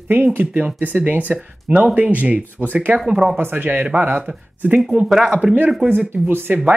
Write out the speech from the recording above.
Tem que ter antecedência, não tem jeito. Se você quer comprar uma passagem aérea barata, você tem que comprar. A primeira coisa que você vai